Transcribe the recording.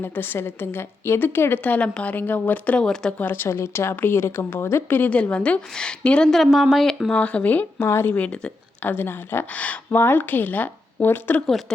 செலுத்துங்க. எதுக்கு எடுத்தாலும் பாருங்கள், ஒருத்தரை ஒருத்தர் குறை சொல்லிட்டு அப்படி இருக்கும்போது பிரிதல் வந்து நிரந்தரமாகவே மாறிவிடுது. அதனால் வாழ்க்கையில் ஒருத்தருக்கு ஒருத்தர்.